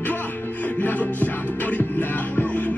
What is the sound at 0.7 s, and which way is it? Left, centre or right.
Music, left.